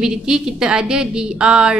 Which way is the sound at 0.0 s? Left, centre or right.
Centre.